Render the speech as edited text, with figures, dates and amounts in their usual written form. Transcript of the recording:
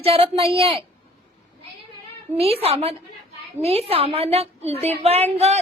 विचारत नाहीये. मी सामान्य दिव्यांग.